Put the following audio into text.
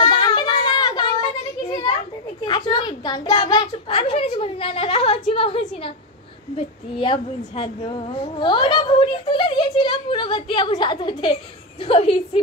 গানটা না, না, গানটা তাহলে কি ছিল? এক মিনিট, গানটা আমি শুনেছি মনে। না না না, বলছি বলছি না, बत्तियां बुझा दो। ওটা বুড়ি তুলে দিয়েছিল পুরো, बत्तियां बुझा দোতে। তো।